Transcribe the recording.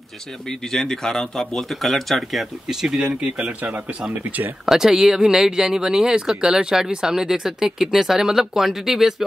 जैसे अभी डिजाइन दिखा रहा हूँ तो आप बोलते कलर चार्ट क्या है, तो इसी डिजाइन के कलर चार्ट आपके सामने पीछे है। अच्छा, ये अभी नई डिजाइन ही बनी है, इसका कलर चार्ट भी सामने देख सकते हैं कितने सारे, मतलब क्वांटिटी बेस पे।